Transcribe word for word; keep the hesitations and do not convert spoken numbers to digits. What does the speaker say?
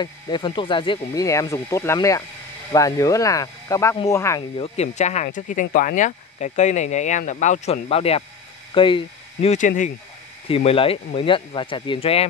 Đây phân thuốc da diết của Mỹ này em dùng tốt lắm đấy ạ. Và nhớ là các bác mua hàng thì nhớ kiểm tra hàng trước khi thanh toán nhé. Cái cây này nhà em là bao chuẩn bao đẹp, cây như trên hình thì mới lấy, mới nhận và trả tiền cho em.